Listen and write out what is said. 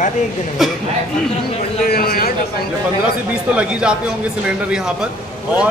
एक दिन 15 से 20 तो लग ही जाते होंगे सिलेंडर यहाँ पर। और।